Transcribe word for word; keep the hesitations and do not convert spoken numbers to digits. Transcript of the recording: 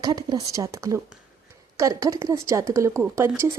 కర్కాటక రాశి జాతకులు. కర్కాటక రాశి జాతకులకు పనిచేసే